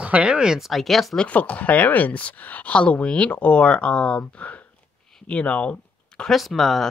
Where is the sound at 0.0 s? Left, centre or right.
Centre.